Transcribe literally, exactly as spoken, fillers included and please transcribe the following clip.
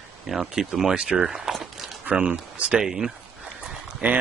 You know, keep the moisture from staying.